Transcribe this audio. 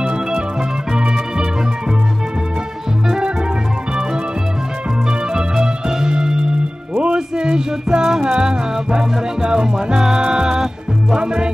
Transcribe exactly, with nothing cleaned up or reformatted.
Usijutaha vamrenga mwana.